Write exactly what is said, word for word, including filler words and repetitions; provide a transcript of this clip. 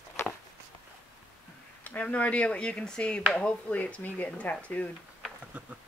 I have no idea what you can see, but hopefully it's me getting tattooed.